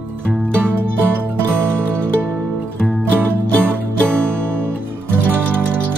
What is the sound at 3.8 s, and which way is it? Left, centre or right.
Music, right.